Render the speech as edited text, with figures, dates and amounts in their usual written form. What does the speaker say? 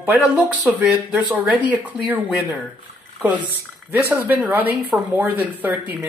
By the looks of it, there's already a clear winner, because this has been running for more than 30 minutes.